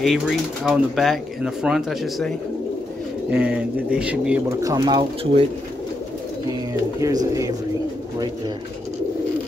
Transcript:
Aviary out in the back, in the front, I should say. And they should be able to come out to it. And here's the aviary right there.